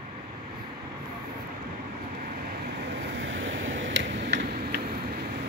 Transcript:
(no speech)